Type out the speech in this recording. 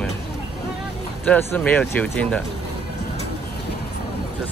这是没有酒精的。这。